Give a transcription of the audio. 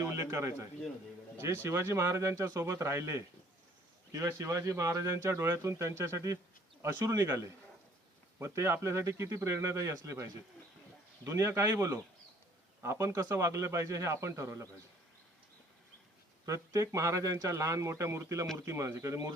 उल्लेख करायचा आहे, जे शिवाजी महाराजांच्या सोबत राहिले किंवा शिवाजी महाराजांच्या डोळ्यातून त्यांच्यासाठी अश्रू निघाले, मग ते आपल्यासाठी किती प्रेरणादायी असले पाहिजे. दुनिया काही बोलो, आपण कसं वागलं पाहिजे हे आपण ठरवलं पाहिजे. प्रत्येक महाराजांच्या लहान मोठ्या मूर्तीला मूर्ती म्हणायची, कधी मूर्ती.